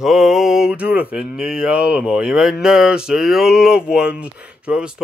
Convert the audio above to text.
Ho to the Finny Alamo, you may ne'er see your loved ones. Travis.